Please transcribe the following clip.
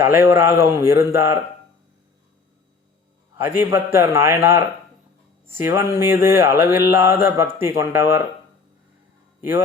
தலைவராகவும் இருந்தார். அதிபத்தர் நாயனார் சிவன் மீது அளவில்லாத பக்தி கொண்டவர். இவர்.